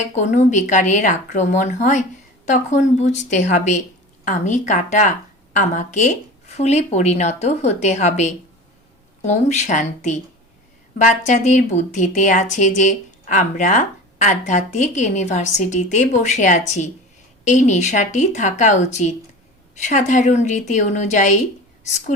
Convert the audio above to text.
কোনো বিকারের আক্রমণ হয় তখন বুঝতে হবে আমি কাটা, আমাকে ফুলে পরিণত হতে হবে। ওম শান্তি। বাচ্চাদের বুদ্ধিতে আছে যে আমরা আধ্যাত্মিক ইউনিভার্সিটিতে বসে আছি, এই নেশাটি থাকা উচিত। সাধারণ রীতি অনুযায়ী স্কুল।